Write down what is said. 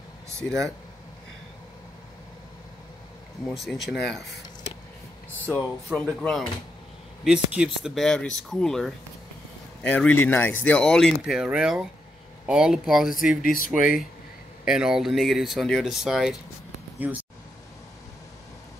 See that? Almost inch and a half. So from the ground, this keeps the batteries cooler and really nice. They're all in parallel, all the positive this way and all the negatives on the other side. Use.